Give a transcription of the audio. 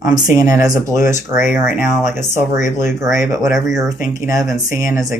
I'm seeing it as a bluish gray right now, like a silvery blue gray, but whatever you're thinking of and seeing is